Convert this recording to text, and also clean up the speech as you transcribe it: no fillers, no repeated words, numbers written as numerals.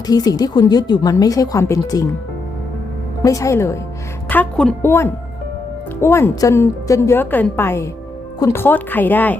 ทีสิ่งที่คุณยึดอยู่มันไม่ใช่ความเป็นจริง ไม่ใช่เลย ถ้าคุณอ้วน อ้วนจนเยอะเกินไป คุณโทษใครได้